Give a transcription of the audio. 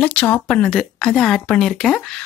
சாப் பண்ணது அதை ஆட் பண்ணியிருக்கேன்.